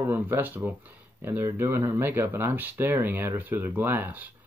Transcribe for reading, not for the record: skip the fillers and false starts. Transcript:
Room vestibule, and they're doing her makeup, and I'm staring at her through the glass.